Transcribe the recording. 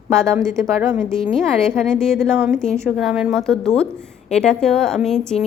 বাদাম দিতে পারো, আমি দিইনি। আর এখানে দিয়ে দিলাম আমি 300 গ্রামের মতো দুধ। এটাকেও আমি চিনি।